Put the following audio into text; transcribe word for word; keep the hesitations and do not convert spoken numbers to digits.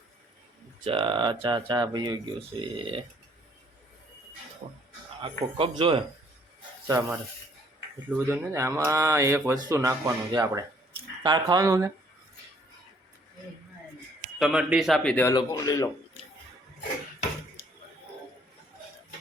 ચા ચા ચા ભઈ ગયો છે. આખો કપ જોયે ચા મારે એટલું બધું નહીં ને. આમાં એક વસ્તુ નાખવાનું છે આપણે. તાર ખાવાનું છે? તમારે ડીશ આપી દે, અલગ હું લઈ લઉં.